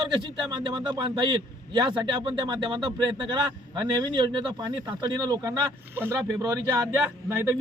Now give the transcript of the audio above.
कशी त्या माध्यमातून बांधता येईल यासाठी आपण त्या माध्यमातून प्रयत्न करा आणि नवीन योजनेचं पाणी तातडीनं लोकांना 15 फेब्रुवारीच्या आत द्या, नाही तर.